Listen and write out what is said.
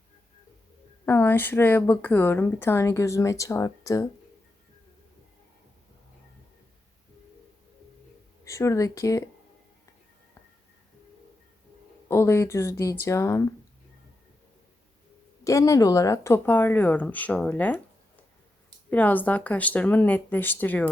Hemen şuraya bakıyorum. Bir tane gözüme çarptı. Şuradaki olayı düzleyeceğim. Genel olarak toparlıyorum şöyle. Biraz daha kaşlarımı netleştiriyorum.